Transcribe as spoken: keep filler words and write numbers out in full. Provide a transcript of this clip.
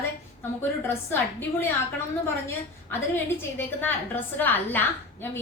നമുക്കൊരു ഡ്രസ്സ് അടിപൊളിയാക്കണം എന്ന് പറഞ്ഞ് അതിനു വേണ്ടി ചെയ്തേക്കുന്ന ഡ്രസ്സുകളല്ല ഞാൻ.